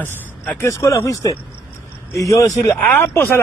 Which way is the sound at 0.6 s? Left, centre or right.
Left.